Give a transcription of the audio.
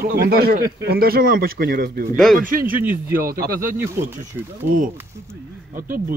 Он даже лампочку не разбил. Да. Я вообще ничего не сделал, только задний ход чуть-чуть. О, а то был.